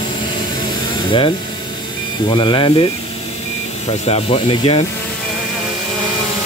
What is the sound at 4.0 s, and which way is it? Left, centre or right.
Speech, left.